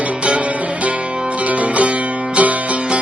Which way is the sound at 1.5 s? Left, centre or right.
Right.